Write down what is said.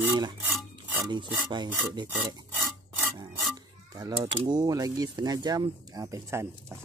Inilah paling sesuai untuk dia korek. Kalau tunggu lagi setengah jam, pengsan.